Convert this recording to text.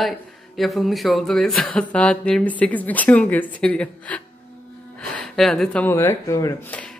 Yapılmış oldu ve saatlerimiz 8.30 gösteriyor. Herhalde tam olarak doğru.